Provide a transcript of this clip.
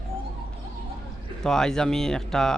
তো আইজ আমি একটা